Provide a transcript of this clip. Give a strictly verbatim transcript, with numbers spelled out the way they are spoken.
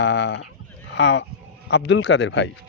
আ- আব্দুল কাদের ভাই।